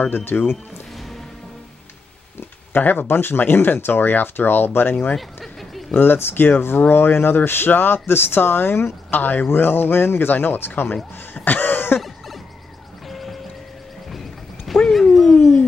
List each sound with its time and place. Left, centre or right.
0.0 s speech: left
2.7 s speech: left
5.1 s a sound: centre
5.9 s speech: left
9.2 s speech: left
11.4 s cough: left
13.1 s music: centre
14.9 s a sound: centre